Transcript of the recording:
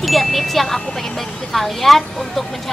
Tiga tips yang aku pengen bagi ke kalian untuk mencari.